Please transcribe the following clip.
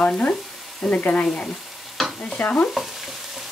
እንገናኛለን። እሺ አሁን።